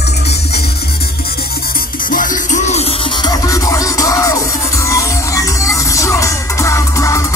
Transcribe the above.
Ready, cruise, everybody go! Jump, round, round.